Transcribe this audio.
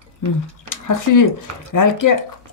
확실히 얇게.